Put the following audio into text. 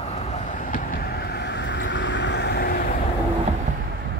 (no speech)